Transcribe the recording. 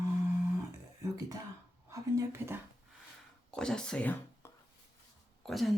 여기다 화분 옆에다 꽂았어요.